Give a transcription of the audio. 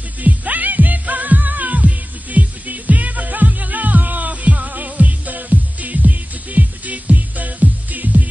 Hey, deeper, deeper come your love.